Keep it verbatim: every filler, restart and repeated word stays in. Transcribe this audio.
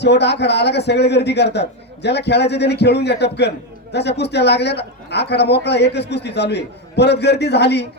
शेवट आखाडा आला का सगळे गर्दी करतात. ज्याला खेळायचं त्यांनी खेळून घ्या टपकन. जशा कुस्त्या लागल्यात, आखाडा मोकळा, एकच कुस्ती चालू आहे. परत गर्दी झाली.